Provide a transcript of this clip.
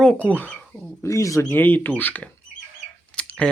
Року із однієї тушки.